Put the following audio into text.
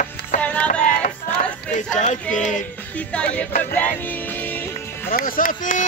Sei una Vespa Special che ti toglie i problemi. Brava Sofì!